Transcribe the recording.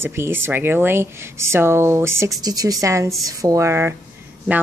A piece regularly. So 62 cents for